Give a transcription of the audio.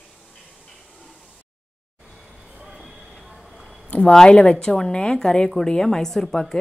வாயில் வச்ச உடனே கரையக்கூடிய மைசூர் பாக்கு.